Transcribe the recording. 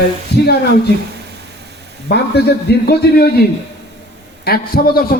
Sigana uchit. Bhante je dirghojibi oye, 100 bojor song